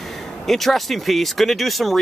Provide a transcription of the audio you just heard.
Interesting piece. Gonna do some